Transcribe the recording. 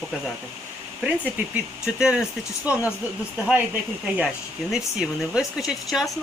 Показати. В принципі, під 14 число у нас достигає декілька ящиків. Не всі вони вискочать вчасно.